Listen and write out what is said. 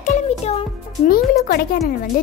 கிளம்பிட்டோம். நீங்களும் கொடைக்கானல் வந்து